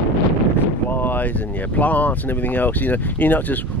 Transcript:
Supplies and your plants and everything else. You know, you're not just